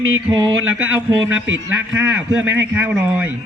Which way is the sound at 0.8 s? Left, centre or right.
Centre.